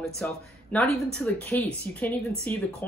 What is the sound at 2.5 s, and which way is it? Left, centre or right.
Speech, centre.